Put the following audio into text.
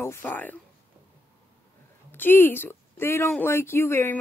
Profile. Geez, they don't like you very much.